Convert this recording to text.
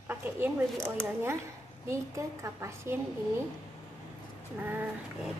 Pakein baby oilnya di kekapasin ini. Nah, kayak